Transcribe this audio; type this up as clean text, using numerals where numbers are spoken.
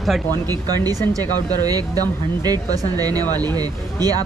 Phone की condition checkout करो, एकदम 100% रहने वाली है। ये।